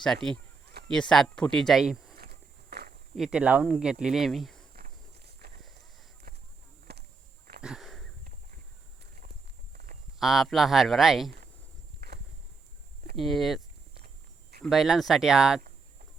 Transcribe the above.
साठी ही 7 फुटी जाई इथे लावून घेतलेली आहे मी. हा आपला हरभरा आहे. हे बैलांसाठी हा.